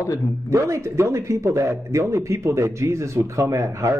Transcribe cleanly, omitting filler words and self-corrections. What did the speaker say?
The only people that Jesus would come at hard.